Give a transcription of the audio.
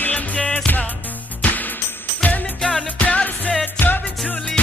जैसा। प्रेमिका ने प्यार से जो भी छू।